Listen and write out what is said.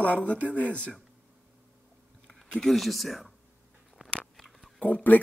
Falaram da tendência. O que que eles disseram?